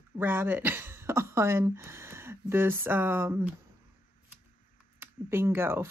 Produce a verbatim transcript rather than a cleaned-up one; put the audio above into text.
Rabbit on this um, bingo.